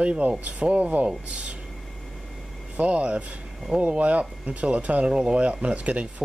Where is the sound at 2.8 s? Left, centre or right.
Right.